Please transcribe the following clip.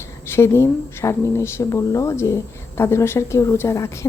সেদিন শারমিন এসে বলল যে তাদের বাসার কেউ রোজা রাখে।